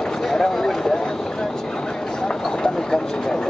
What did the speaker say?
Ara huwanda. Kami.